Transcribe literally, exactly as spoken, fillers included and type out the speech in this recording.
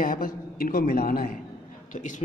है, बस इनको मिलाना है। तो इसमें।